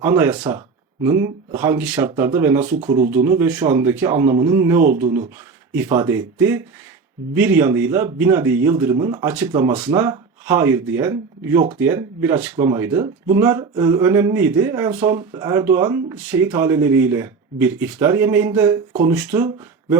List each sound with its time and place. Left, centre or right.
0.0 s speech: centre
2.6 s speech: right
3.2 s speech: centre